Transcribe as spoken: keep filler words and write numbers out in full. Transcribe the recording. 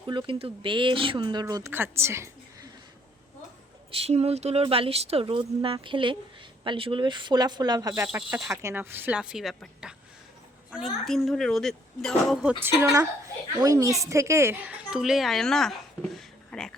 গুলো কিন্তু বেশ সুন্দর রোদ খাচ্ছে। শিমুল তুলোর বালিশ তো রোদ না খেলে বালিশগুলো বেশ ফোলা ফোলা ব্যাপারটা থাকে না, ফ্লাফি ব্যাপারটা। অনেক দিন ধরে রোদে দেওয়াও হচ্ছিল না, ওই নিচ থেকে তুলে আয় না আর একা।